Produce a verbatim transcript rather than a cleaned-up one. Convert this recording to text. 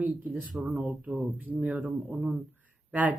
İlgili sorun oldu bilmiyorum. Onun verdiği.